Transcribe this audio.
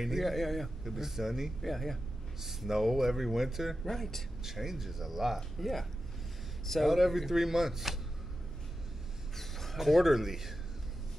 Yeah. It'll be sunny. Yeah. Snow every winter. Right. Changes a lot. Yeah. So About every 3 months. Quarterly.